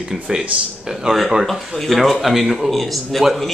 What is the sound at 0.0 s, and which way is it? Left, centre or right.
Speech, centre.